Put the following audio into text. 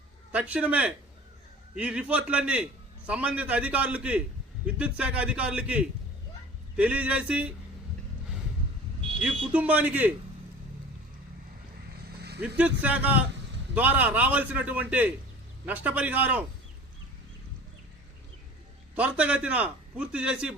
తక్షణమే ఈ రిపోర్ట్లన్నీ సంబంధిత అధికారులకి, విద్యుత్ శాఖ అధికారులకి తెలియజేసి ఈ కుటుంబానికి విద్యుత్ శాఖ ద్వారా రావాల్సినటువంటి నష్టపరిహారం త్వరితగతిన పూర్తి చేసి.